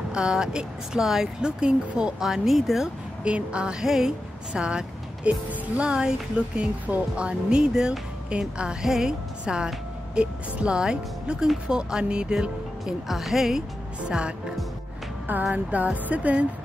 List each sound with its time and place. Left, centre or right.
0.1 s speech: centre
3.3 s speech: centre
14.0 s speech: centre
15.5 s speech: right